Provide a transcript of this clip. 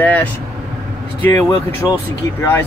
Dash, steering wheel control so you keep your eyes